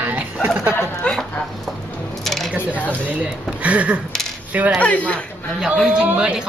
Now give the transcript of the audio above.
ไม่กระเสือกกระสนไปเรื่อย ซื้ออะไรเยอะมาก ๆเราอยากรู้จริงเบิร์ดที่เขา